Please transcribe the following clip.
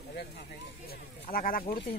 अलग अलग गोड़ते।